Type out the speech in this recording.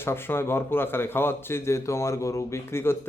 সবসময় ভরপুর আকারে খাওয়াচ্ছি, যেহেতু আমার গরু বিক্রি করতে।